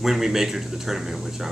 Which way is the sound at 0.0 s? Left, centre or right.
Centre.